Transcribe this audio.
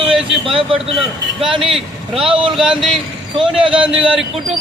వేసి భయపడుతున్నారు. కానీ రాహుల్ గాంధీ, సోనియా గాంధీ గారి కుటుంబం.